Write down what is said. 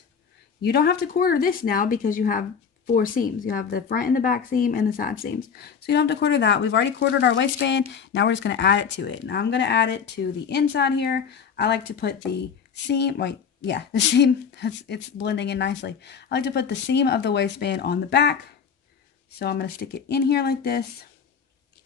You don't have to quarter this now because you have four seams. You have the front and the back seam and the side seams. So you don't have to quarter that. We've already quartered our waistband. Now we're just going to add it to it. Now I'm going to add it to the inside here. I like to put the seam, wait, yeah, the seam, it's blending in nicely. I like to put the seam of the waistband on the back. So I'm going to stick it in here like this.